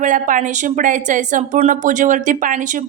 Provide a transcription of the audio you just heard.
वेळा पाणी शिंपडायचं आहे. संपूर्ण पूजेवरती पाणी.